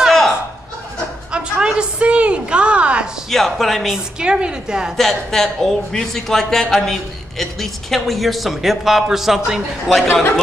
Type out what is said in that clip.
Up. I'm trying to sing, gosh. Yeah, but I mean, Scare me to death. That old music like that, I mean, at least can't we hear some hip hop or something like on